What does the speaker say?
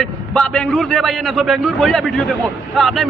বা বেঙ্গলোর যে ভাই না তো বেঙ্গলোর বইয়া ভিডিও দেখো। আপনি।